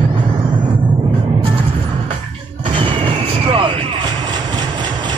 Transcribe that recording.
Strike.